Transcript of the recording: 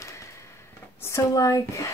So like,